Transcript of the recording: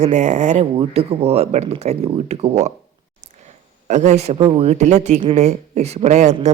നേരെ വീട്ടിലേക്ക് പോവാം. ഇവിടെ നിന്ന് കഴിഞ്ഞ് വീട്ടിലേക്ക് പോവാം ഗൈസ്. അപ്പോൾ വീട്ടിലെത്തിക്കണേ ഗൈസ്. ഇവിടെ ഇറങ്ങാൻ.